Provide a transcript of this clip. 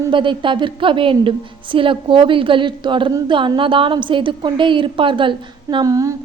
உண்பதை தவிர்க்க வேண்டும். சில கோவில்களில் தொடர்ந்து அன்னதானம் செய்து கொண்டே இருப்பார்கள். நம்.